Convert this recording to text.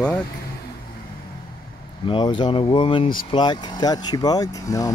Work. And I was on a woman's black Dutchie bike. Now I'm